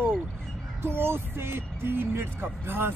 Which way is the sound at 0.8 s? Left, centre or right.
Right.